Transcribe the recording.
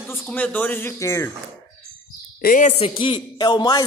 Dos comedores de queijo. Esse aqui é o mais